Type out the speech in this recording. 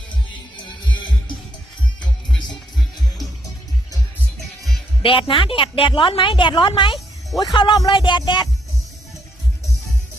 แดดนะ แดด แดดร้อนไหม แดดร้อนไหม อุ้ย เข้าร่มเลย แดด แดด